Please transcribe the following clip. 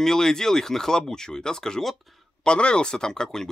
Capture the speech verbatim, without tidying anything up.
Милое дело их нахлобучивай, да, скажи, вот понравился там какой-нибудь.